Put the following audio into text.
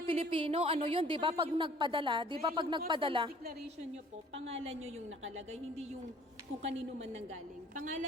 Pilipino, ano yun, 'di ba pag nagpadala, 'di ba pag Kaya yung nagpadala? Customs declaration nyo po, pangalan nyo yung nakalagay, hindi yung kung kanino man nanggaling. Pangalan.